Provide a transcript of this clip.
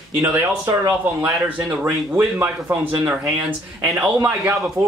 You know, they all started off on ladders in the ring with microphones in their hands, and oh my god, before